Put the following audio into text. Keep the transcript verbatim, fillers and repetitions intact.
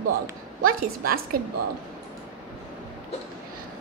Ball. What is basketball?